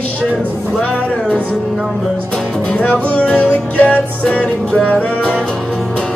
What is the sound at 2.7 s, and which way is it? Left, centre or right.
Music, left.